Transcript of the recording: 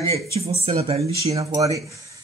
Che ci fosse la pellicina fuori.